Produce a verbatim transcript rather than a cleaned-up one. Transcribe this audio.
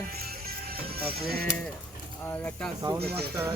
তারপরে আর একটা sound master.